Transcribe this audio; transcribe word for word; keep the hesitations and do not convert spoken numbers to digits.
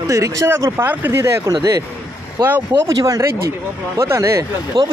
ರಿಕ್ಷಾದಾಕುಲು park ದೀದ ಹಾಕೊಂಡದೆ ಪೋಪುಜಿ ಬಂಡ್ರೆ ಇಜ್ಜಿ ಗೊತ್ತಾಂಡೆ pope.